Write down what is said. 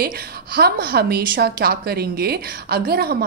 हम हमेशा क्या करेंगे, अगर हम।